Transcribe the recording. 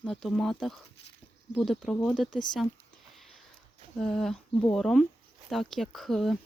На томатах буде проводитися бором, так як